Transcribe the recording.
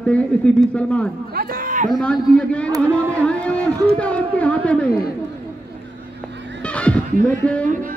इसी बीच सलमान की ये गेंद हवा में है और सीधा उनके हाथों में, लेकिन।